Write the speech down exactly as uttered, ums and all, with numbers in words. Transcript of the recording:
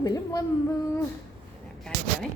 വന്നു. കാണിക്കാമേ.